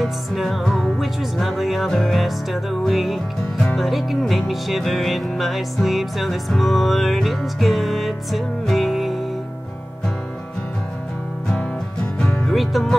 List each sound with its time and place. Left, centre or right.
0.0 s music: centre
11.4 s music: centre
12.5 s music: centre